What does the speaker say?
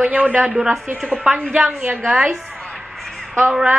Udah durasinya cukup panjang ya guys. Alright.